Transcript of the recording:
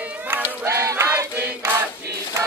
When I think of Jesus.